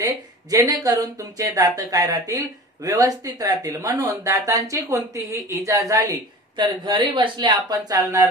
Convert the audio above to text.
जेणेकरून तुमचे दात काय राहतील, व्यवस्थित राहतील. म्हणून दातांची कोणतीही इजा झाली तर घरी बसले आपण चालणार.